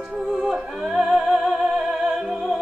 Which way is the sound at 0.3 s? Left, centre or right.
Centre.